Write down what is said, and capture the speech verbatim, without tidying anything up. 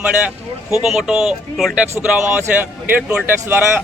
ખૂબ મોટો ટોલટેક્સ ઉઘરાવવામાં આવે છે. એ ટોલટેક્સ દ્વારા.